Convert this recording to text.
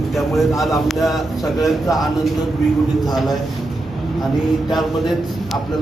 त्यामुळे आज आमच्या सगळ्यांचा आनंद द्विगुणित झाला आहे आणि त्यामध्येच आपल्याला.